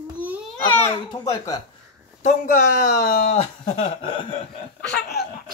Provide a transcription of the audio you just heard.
아빠 여기 통과할 거야. 통과.